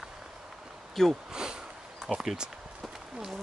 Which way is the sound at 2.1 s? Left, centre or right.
Centre.